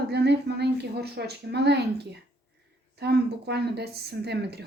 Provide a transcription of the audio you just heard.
Для них маленькі горшочки, маленькі. Там буквально 10 сантиметрів.